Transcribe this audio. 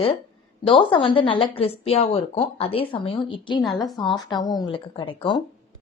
தோசை வந்து நல்லா கிறிஸ்பியாகவும் இருக்கும். அதே சமயம் இட்லி நல்லா சாஃப்டாகவும் உங்களுக்கு கிடைக்கும்.